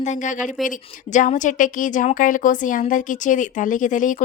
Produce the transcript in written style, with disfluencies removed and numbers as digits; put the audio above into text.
ఆనందంగా గడిపేది. జామ చెట్టెక్కి జామకాయలు కోసి అందరికిచ్చేది. తల్లికి తెలియకుండా.